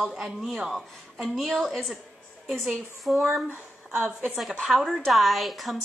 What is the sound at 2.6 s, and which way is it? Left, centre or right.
Speech, centre.